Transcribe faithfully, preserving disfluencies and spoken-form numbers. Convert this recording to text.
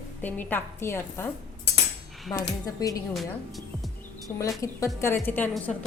ते मी टाकते आता. भाजणीचं पीठ घेऊया. तुम्हाला कितपत करायचे त्यानुसार.